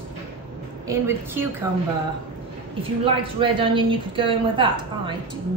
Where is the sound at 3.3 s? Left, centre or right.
Centre.